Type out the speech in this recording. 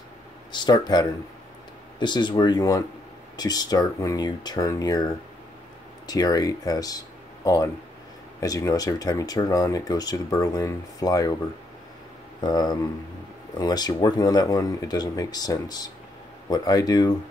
Start pattern. This is where you want to start when you turn your TR8S on. As you notice, every time you turn it on, it goes to the Berlin flyover. Unless you're working on that one, it doesn't make sense. What I do